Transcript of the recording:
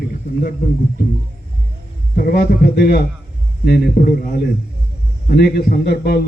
సందర్భం గుర్తుంది. తర్వాత పెద్దగా నేను ఎప్పుడూ రాలేదు. అనేక సందర్భాల్లో.